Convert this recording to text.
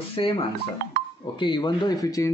Same answer. Okay, even though if you change